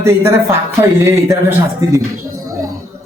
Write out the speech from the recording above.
ইতারে ফাঁক পাইলে ইতার একটা শাস্তি দিব।